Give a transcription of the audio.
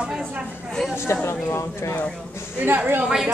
Stepping on the wrong trail. You're not real.